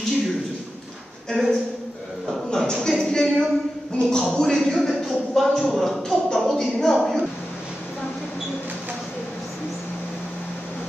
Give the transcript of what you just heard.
Fikir yürütün. Evet. Bunlar çok etkileniyor, bunu kabul ediyor ve toptancı olarak toptan o dini ne yapıyor? Hocam başlayabilirsiniz.